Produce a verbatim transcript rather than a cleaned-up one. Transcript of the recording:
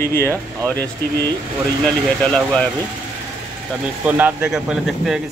T V है और S T V original ही है, डला हुआ है अभी। तो हम इसको नाप देकर पहले देखते हैं कि।